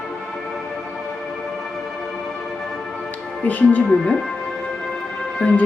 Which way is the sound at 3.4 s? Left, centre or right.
Left.